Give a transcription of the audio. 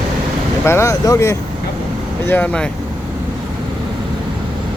เดี๋ยวไปแล้วโชคดี ครับผม ไปเจอกันใหม่